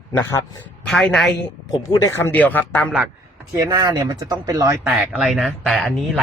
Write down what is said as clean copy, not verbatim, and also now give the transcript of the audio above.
นะครับ ภายในผมพูดได้คำเดียวครับ ตามหลักเทียน่าเนี่ยมันจะต้องเป็นรอยแตกอะไรนะ แต่อันนี้